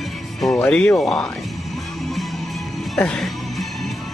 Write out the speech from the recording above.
What do you want?